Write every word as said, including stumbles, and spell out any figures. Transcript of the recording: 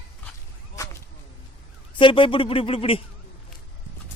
சரி, போய் பிடி பிடி பிடி பிடி.